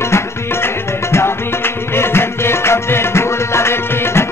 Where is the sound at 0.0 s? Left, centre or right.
Left.